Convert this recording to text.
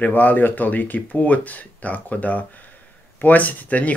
Prevalio toliki put, tako da posjetite njih.